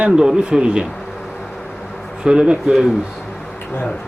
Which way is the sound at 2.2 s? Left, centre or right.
Centre.